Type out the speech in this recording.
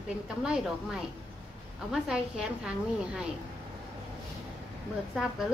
เป็นกำไลดอกไม้ เอามาใส่แขนข้างนี้ให้ เบิกทรัพย์ก็